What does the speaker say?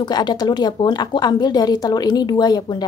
Juga ada telur ya bun, aku ambil dari telur ini 2 ya bunda.